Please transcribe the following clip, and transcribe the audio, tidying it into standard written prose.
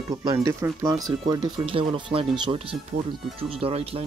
To plant. Different plants require different level of lighting, so it is important to choose the right lighting.